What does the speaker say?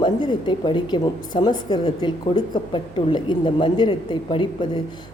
மந்திரத்தை படிக்கவும். சமஸ்கிருதத்தில் கொடுக்கப்பட்டுள்ள இந்த மந்திரத்தை படிப்பது.